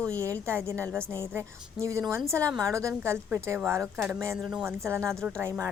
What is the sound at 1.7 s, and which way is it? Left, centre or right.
A woman's voice, right.